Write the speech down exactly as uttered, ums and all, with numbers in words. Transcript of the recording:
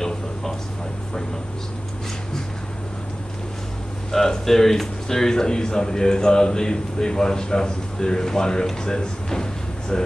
Ill for the past like three months. Uh, theories, theories that I use in our videos are Le- Levi Strauss's theory of binary opposites. So.